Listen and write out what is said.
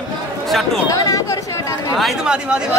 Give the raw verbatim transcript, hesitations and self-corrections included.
Shirt കൊള്ളാം. അവൻ ആകെ ഒരു ഷർട്ടാണ്. ആ, ഇത് മതി മതി.